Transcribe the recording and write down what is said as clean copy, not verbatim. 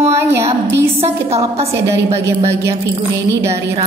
Semuanya bisa kita lepas ya dari bagian-bagian figurnya ini, dari